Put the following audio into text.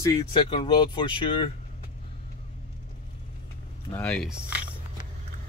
Seat, second row for sure. Nice.